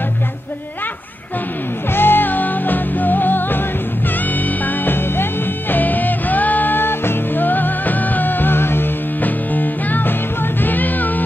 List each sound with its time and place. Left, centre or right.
2.0 s music: left
4.8 s music: left
5.8 s music: left
9.2 s music: left